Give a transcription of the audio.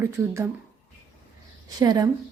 చూద్దాం. శరం.